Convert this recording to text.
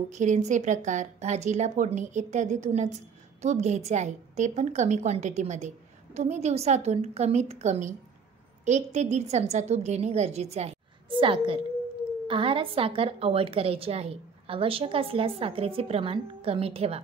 खिरींचे प्रकार, भाजीला फोडणी इत्यादीतूनच तूप घ्यायचे आहे, ते पण कमी क्वांटिटीमध्ये. तुम्ही दिवसातून कमीत कमी 1 ते 1.5 चमचा तूप घेणे गरजेचे आहे. साखर. आहारात साखर अवॉइड करायची आहे. आवश्यक असल्यास साखरेचे प्रमाण कमी ठेवा.